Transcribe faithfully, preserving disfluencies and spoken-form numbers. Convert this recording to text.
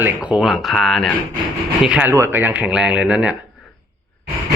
เหล็กโครงหลังคาเนี่ย นี่แค่ลวดก็ยังแข็งแรงเลยนะเนี่ย